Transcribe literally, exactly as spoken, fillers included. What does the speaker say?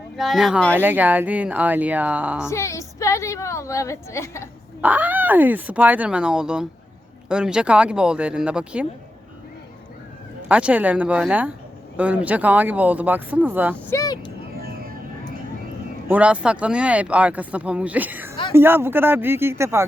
Ne hale geldin Alya. Şey, Spiderman oldu evet. Ay, Spiderman oldun. Örümcek ağ gibi oldu elinde, bakayım. Aç ellerini böyle. Örümcek ağ gibi oldu, baksanıza. Çek. Uras saklanıyor ya hep arkasına pamuk. Ya bu kadar büyük ilk defa.